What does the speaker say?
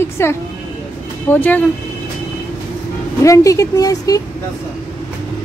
Fix है, हो जाएगा। गारंटी कितनी है इसकी? 10 साल।